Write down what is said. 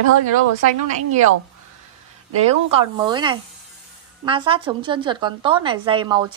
Hơn cái đôi màu xanh lúc nãy nhiều. Đế cũng còn mới này. Ma sát chống trơn trượt còn tốt này, giày màu.